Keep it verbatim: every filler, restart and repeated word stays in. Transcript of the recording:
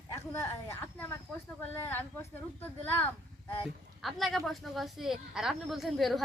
এখন আহ, আপনি আমাকে প্রশ্ন করলেন, আমি প্রশ্নের উত্তর দিলাম। আহ, আপনাকে প্রশ্ন করছি আর আপনি বলছেন বেরো।